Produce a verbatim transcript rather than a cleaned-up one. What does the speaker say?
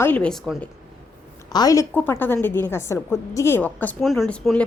Oil వేసుకోండి. Oil ఎక్కువ పట్టదండి దీనికి అస్సలు, కొద్దిగా ఒక్క స్పూన్ రెండు స్పూన్లే.